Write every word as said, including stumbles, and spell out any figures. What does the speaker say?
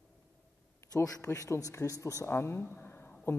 So spricht uns Christus an.